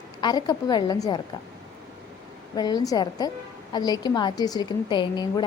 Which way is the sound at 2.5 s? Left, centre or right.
Centre.